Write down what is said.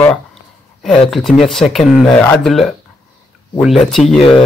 300 سكن عدل، والتي.